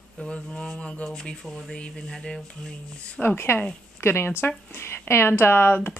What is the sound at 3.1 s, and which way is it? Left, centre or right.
Speech, left.